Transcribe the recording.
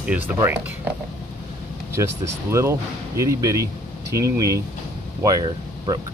Is the brake. Just this little itty bitty teeny weeny wire broke.